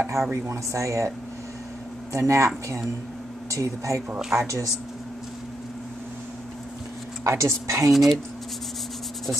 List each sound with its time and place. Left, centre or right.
0.2 s speech: right
2.1 s speech: right
7.2 s speech: right
7.9 s speech: centre